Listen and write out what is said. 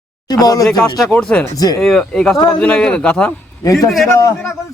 যে কাজটা করছেন, এই কাজটা কতদিন আগে গাথা? এইটা ছিল।